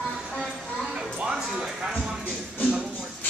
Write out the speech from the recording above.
I kinda wanna get a couple more.